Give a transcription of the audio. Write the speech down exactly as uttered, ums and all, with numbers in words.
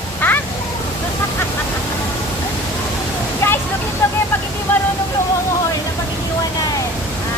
Ha? Guys, lugi-lugi pag hindi marunong lumangoy na pag-iniwanan.